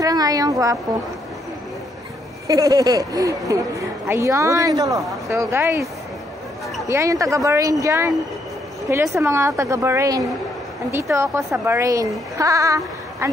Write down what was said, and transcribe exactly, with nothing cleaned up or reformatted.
Nga yung gwapo. Ayun. So guys, yan yung taga Bahrain dyan. Hello sa mga taga Bahrain. Andito ako sa Bahrain. Ha!